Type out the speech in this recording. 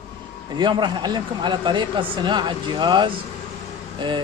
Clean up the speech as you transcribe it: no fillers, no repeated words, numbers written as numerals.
اليوم راح نعلمكم على طريقة صناعة جهاز.